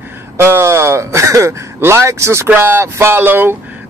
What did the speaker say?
Like, subscribe, follow.